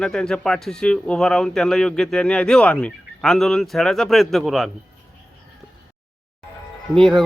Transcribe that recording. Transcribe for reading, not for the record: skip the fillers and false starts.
त्यांच्या पाठीशी उभं राहून त्यांना योग्य ते न्याय देऊ. आम्ही आंदोलन छेडायचा प्रयत्न करू आम्ही. मी.